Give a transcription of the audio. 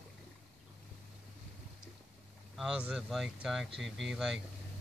How's it like to actually be like